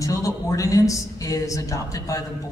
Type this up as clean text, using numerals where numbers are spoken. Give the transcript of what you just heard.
Until the ordinance is adopted by the